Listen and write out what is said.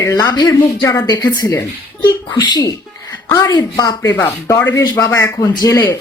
লাভের মুখ যারা দেখেছিলেন কি খুশি, আরে বাপ রে বাপ, দরবেশ বাবা এখন জেলে।